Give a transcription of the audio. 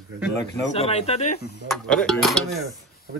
लखनऊ का रायता दे। अरे।